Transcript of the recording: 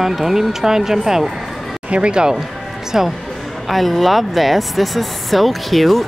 Don't even try and jump out. Here we go. So I love this. This is so cute.